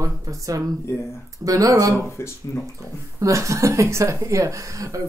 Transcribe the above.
But Yeah. But no, if it's not gone. No, exactly. Yeah.